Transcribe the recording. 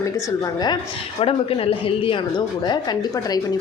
சமைக்க சொல்லுவாங்க. உடம்புக்கு நல்ல ஹெல்த்தியானதும் கூட. கண்டிப்பாக ட்ரை பண்ணி.